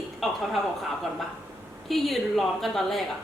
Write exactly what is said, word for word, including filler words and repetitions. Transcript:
ออกเทาๆขาวๆก่อนปะ ที่ยืนล้อมกันตอนแรกอะ